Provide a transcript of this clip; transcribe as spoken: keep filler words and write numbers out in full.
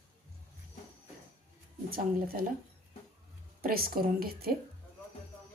चांगलं त्याला प्रेस करून घेते.